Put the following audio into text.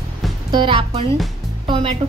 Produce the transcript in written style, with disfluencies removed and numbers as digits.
तर आपण टोमॅटो.